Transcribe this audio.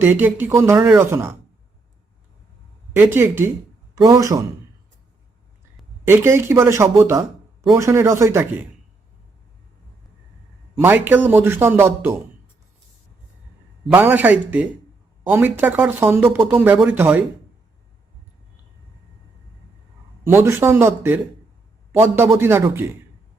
এটি একটি কোন ধরনের রচনা? এটি একটি প্রহসন। একেই কি বলে সভ্যতা প্রহসনের রচয়িতাকে? মাইকেল মধুসূদন দত্ত। বাংলা সাহিত্যে অমিত্রাক্ষর ছন্দ প্রথম ব্যবহৃত হয় মধুসূদন দত্তের পদ্মাবতী নাটকে।